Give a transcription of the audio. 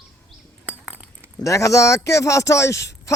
দেখা যাক কে ফার্স্ট হয়।